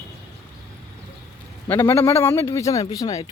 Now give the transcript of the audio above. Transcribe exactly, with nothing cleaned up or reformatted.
Madam, madam, madam, আপনি একটু পিছনে, পিছনে একটু।